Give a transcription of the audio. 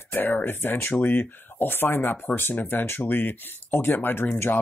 there eventually. I'll find that person eventually. I'll get my dream job.